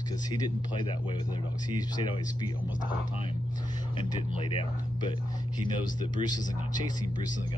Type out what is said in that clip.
Because he didn't play that way with other dogs. He stayed on his feet almost the whole time and didn't lay down. But he knows that Bruce isn't going to chase him. Bruce isn't going